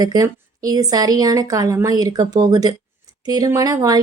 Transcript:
இது சரியான காலமாக இருக்க போகுது. திருமண வாழ்க்கை.